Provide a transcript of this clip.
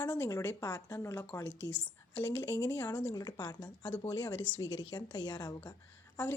ആണോ നിങ്ങളുടെ പാർട്ട്ണറിനുള്ള ക്വാളിറ്റീസ്, അല്ലെങ്കിൽ എങ്ങനെയാണോ നിങ്ങളുടെ പാർട്ട്ണർ അതുപോലെ അവരെ സ്വീകരിക്കാൻ തയ്യാറാവുക. അവർ.